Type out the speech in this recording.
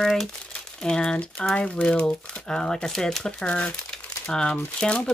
And I will, like I said, put her channel.